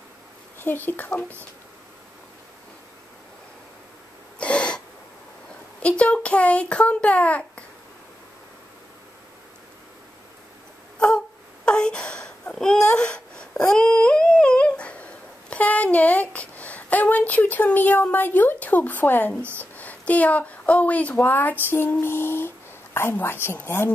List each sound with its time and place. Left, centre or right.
0.6 s speech: left
4.4 s a sound: centre
5.8 s a child's voice: centre
11.6 s wail: centre
13.7 s a sound: centre
15.5 s a woman's voice: centre